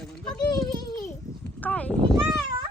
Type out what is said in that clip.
काय? काय?